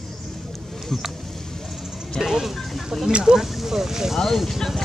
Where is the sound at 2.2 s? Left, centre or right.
Centre.